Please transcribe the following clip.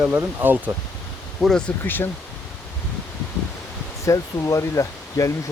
Kayaların altı. Burası kışın sel sularıyla gelmiş.